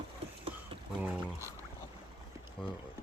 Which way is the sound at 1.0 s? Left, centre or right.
Centre.